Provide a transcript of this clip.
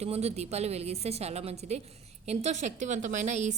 ముందు దీపాలు వెలిగిస్తే చాలా మంచిది. ఎంతో శక్తివంతమైన ఈ